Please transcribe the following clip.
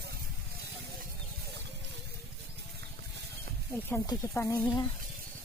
এখান থেকে পানি নিয়ে।